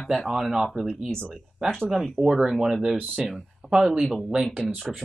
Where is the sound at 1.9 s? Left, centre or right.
Centre.